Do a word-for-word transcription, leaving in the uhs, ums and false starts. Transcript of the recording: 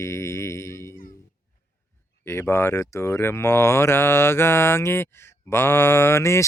এবার তোর মরা গাঙে বান।